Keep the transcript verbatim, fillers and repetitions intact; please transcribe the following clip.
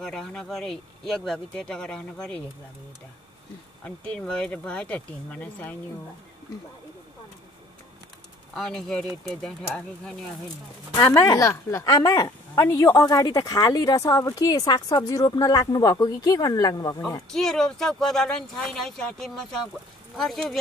राख्न पर्यो, एक भाग त्यता राख्नु पर्यो, एक भाग यता। अनि तिन भयो त भयो त तिन महिना चाहिने हो। अनिखेरि त्यो जाँठो आफै खाने आफै। आमा, ल ल आमा, अनि यो अगाडि त खाली रहेछ, अब के सागसब्जी रोप्न लाग्नु भएको कि के गर्नु लाग्नु भएको यहाँ? के रोप्छ, कोदालो पनि छैन साथी, मसँग फर्छु।